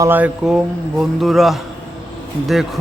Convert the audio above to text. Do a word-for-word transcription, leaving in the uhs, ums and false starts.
আলাইকুম বন্ধুরা, দেখুন।